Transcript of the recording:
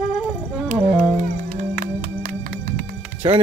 Çanî.